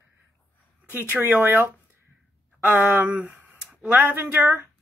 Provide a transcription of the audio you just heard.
Tea tree oil, lavender.